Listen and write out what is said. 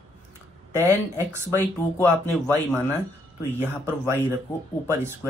Tan x by 2 को आपने y माना तो यहाँ पर y रखो, ऊपर स्क्वायर।